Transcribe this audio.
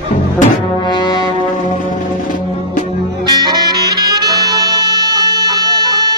(no speech)